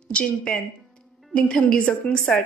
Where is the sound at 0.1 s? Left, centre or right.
Centre.